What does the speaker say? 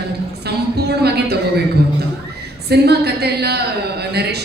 ಸಂಪೂರ್ಣವಾಗಿ ತಗೋಬೇಕು ಅಂತ. ಸಿನಿಮಾ ಕತೆ ಎಲ್ಲ ನರೇಶ್.